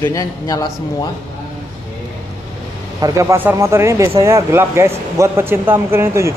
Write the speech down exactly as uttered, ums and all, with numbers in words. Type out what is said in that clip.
Videonya nyala semua. Harga pasar motor ini biasanya gelap guys. Buat pecinta mungkin ini tujuh.